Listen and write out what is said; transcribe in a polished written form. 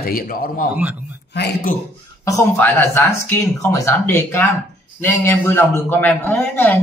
Thể hiện rõ đúng không? Đúng rồi, đúng rồi. Hay cực. Nó không phải là dán skin, không phải dán đề can. Nên anh em vui lòng đừng comment. Ê, này.